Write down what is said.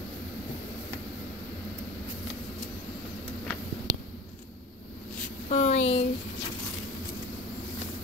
On.